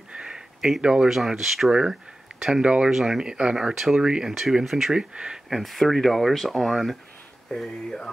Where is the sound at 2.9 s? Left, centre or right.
Centre.